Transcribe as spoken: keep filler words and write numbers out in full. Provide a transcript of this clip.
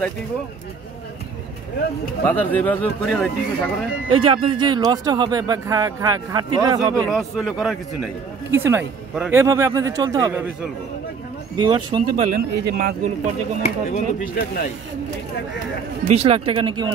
বাজার যেভাবে করিয়া যাইতে সাগরে। এই যে আপনাদের যে লসটা হবে বা ঘাটতিটা হবে, লস হইলে করার কিছু নাই, কিছু নাই, এভাবে আপনাদের চলতে হবে, চলবো। ভিউয়ার শুনতে পারলেন, এই যে মাছগুলো পর্যায়ক্রমে বিশ লাখ নাই, বিশ লাখ টাকা নাকি।